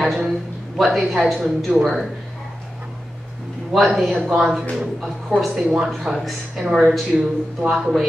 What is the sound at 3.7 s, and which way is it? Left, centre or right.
A woman's voice, centre.